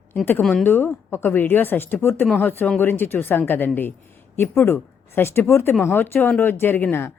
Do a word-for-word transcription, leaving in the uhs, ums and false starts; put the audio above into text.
ఇంతకుముందు ఒక వీడియో షష్ఠిపూర్తి మహోత్సవం గురించి చూసాం కదండి. ఇప్పుడు షష్ఠిపూర్తి మహోత్సవం రోజు జరిగిన.